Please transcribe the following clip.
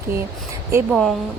এবং।